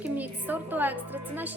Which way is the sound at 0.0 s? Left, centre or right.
Centre.